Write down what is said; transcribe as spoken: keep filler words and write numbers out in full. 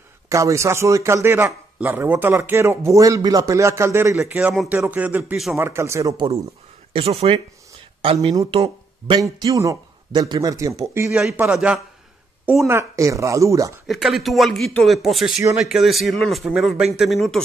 Cabezazo de Caldera, la rebota al arquero, vuelve y la pelea Caldera y le queda a Montero, que desde el piso marca el cero por uno. Eso fue al minuto veintiuno del primer tiempo. Y de ahí para allá, una herradura. El Cali tuvo alguito de posesión, hay que decirlo, en los primeros veinte minutos.